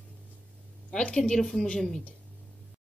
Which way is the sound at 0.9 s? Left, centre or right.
Centre.